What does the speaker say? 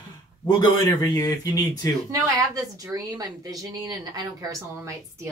We'll go interview you if you need to. No, I have this dream I'm visioning, and I don't care if someone might steal.